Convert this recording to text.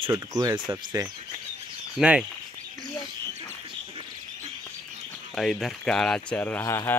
छोटकू है सबसे, नहीं? और इधर काड़ा चल रहा है।